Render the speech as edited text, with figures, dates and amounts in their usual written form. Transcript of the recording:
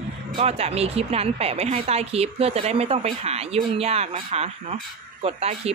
ก็จะมีคลิปนั้นแปะไว้ให้ใต้คลิปเพื่อจะได้ไม่ต้องไปหายุ่งยากนะคะเนาะกดใต้คลิป